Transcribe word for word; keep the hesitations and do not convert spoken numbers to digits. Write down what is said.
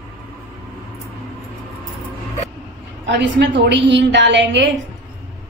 अब इसमें थोड़ी हींग डालेंगे।